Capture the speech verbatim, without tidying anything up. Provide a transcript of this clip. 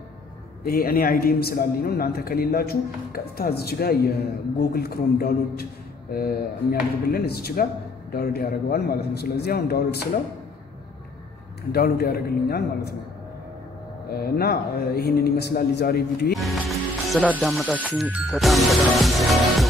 ይሄ እኔ I D ም ስላለኝ ነው። እናንተ ከሌላችሁ ቀጥታ እዚች ጋር የ Google Chrome download የሚያደርግልን እዚች ጋር download ያደርገዋል ማለት ነው። ስለዚህ አሁን download ስለው download ያደርግልኛል ማለት ነው። እና ይህንን ይመስላል የዛሬ ቪዲዮ። ስላዳመጣችሁኝ በጣም በጣም አመሰግናለሁ።